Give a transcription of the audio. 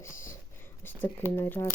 Ось такий наряд.